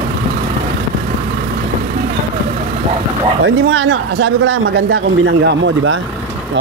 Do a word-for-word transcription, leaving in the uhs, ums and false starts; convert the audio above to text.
O hindi mo nga ano, sabi ko lang maganda kung binangga mo, di ba?